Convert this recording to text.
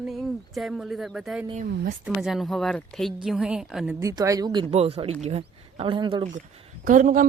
Morning, જય મુરલીધર બધાને. મસ્ત મજાનું હવાર થઈ ગયું હે અને દી તો આજ ઉગીને બહુ સડી ગયો હે. આપણે થોડુંક ઘરનું કામ.